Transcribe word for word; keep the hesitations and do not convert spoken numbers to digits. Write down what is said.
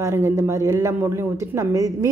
பாருங்கள், இந்த மாதிரி எல்லா மோர்லையும் ஊற்றிட்டு நான் மீ.